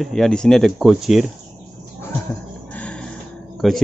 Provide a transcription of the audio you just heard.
Ya, di sini ada gojir. Gojir.